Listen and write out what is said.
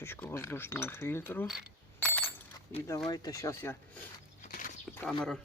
Воздушного фільтру. І давайте зараз я камеру.